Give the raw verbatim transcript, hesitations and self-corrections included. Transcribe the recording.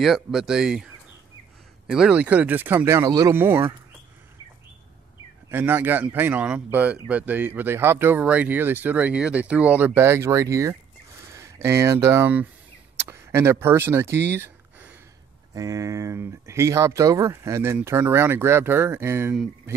Yep, but they, they literally could have just come down a little more and not gotten paint on them, but, but they, but they hopped over right here. They stood right here. They threw all their bags right here, and, um, and their purse and their keys. And he hopped over and then turned around and grabbed her, and he